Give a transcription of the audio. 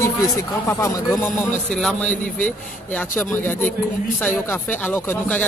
Élivé, sé granpapa mwen, granmanman mwen, sé la mwen élivé. É aktyèlman, gadé sa yo ka fè, alò ke nou ka